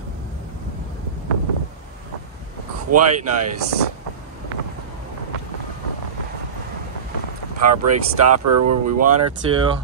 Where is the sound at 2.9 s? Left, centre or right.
Right.